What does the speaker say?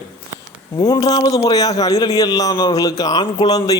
மூன்றாவது முறையாக அலி ரலியல்லாஹு அவர்களுக்கு ஆண் குழந்தை.